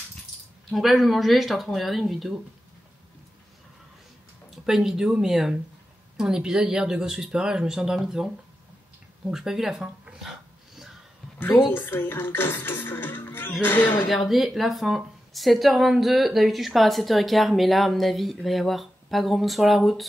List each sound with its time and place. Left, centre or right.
0.7 s speech: centre
4.6 s speech: centre
9.3 s speech: centre
11.3 s a woman's voice: left
14.1 s speech: centre